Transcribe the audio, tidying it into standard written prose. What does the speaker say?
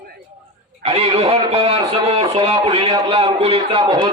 आणि रोहन पवार समोर सोलापूर जिल्ह्यातला अंकोलीचा.